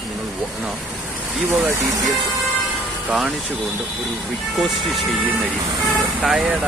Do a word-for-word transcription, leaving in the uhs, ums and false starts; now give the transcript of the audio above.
നിങ്ങൾ വ- ഈ വക ഡീറ്റെയിൽസ് കാണിച്ചുകൊണ്ട് ഒരു റിക്വസ്റ്റ് ചെയ്യുന്ന രീതി, ടയേർഡ്.